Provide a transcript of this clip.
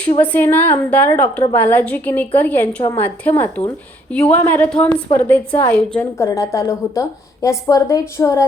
शिवसेना आमदार डॉक्टर बालाजी किणीकर यांच्या माध्यमातून युवा मॅरेथॉन स्पर्धेचं आयोजन करण्यात आलं होतं. या स्पर्धेत शहरात.